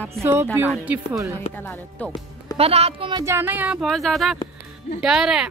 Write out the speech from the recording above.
So beautiful. पर रात को मत जाना, यहाँ बहुत ज्यादा डर है।